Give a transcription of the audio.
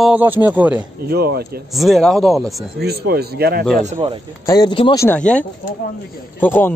Og'iz ochmay qo'ying. Yo'q aka. Зверь, xudo xohlasa. 100% garantiyasi bor aka. Qayerdagi mashina aka? Qo'qonniki aka. Qo'qon.